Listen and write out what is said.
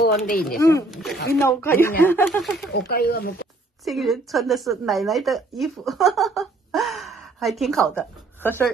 温でいいんですよ。嗯，みんなおかゆ。おかゆは向こ这个人穿的是奶奶的衣服，还挺好的，合身。